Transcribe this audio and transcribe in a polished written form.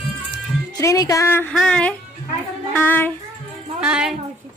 Shrinika, hi hi hi.